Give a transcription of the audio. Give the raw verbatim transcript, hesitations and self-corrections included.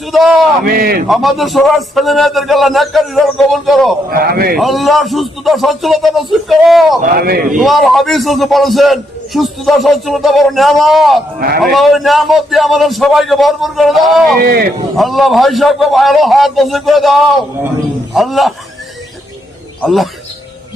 দাও। আমিন। আমাদের সবার ছেলে মেয়েদেরকে আল্লাহ নেককার হিসাবে কবুল করো। আমিন। আল্লাহ সুস্থতা সচ্ছলতা নসিব করো। আমিন। তোমার হাবিব বলেছেন, সুস্থতা সচ্ছলতা বড় নিয়ামত। আমিন। আল্লাহ ওই নিয়ামত দিয়ে আমাদের সবাইকে ভরপুর করে দাও। আমিন। আল্লাহ ভাই সাহেবকে ভালো হায়াত নসিব করে দাও। আল্লাহ আল্লাহ।